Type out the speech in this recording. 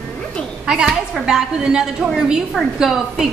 Hi guys, we're back with another toy review for Go Figure.